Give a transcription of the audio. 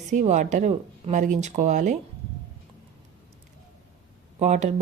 Water మరిగించుకోవాలి. Water.